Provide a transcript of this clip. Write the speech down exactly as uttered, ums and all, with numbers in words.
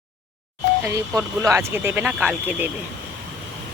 রিপোর্টগুলো আজকে দেবে না, কালকে দেবে।